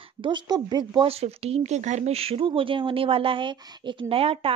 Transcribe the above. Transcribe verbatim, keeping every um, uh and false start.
दोस्तों, big boss fifteen के घर में शुरू हो जाए होने वाला है एक नया।